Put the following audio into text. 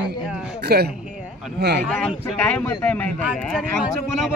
हे आहे. आमचं काय मत आहे माहित आहे का? आमचं कोणा?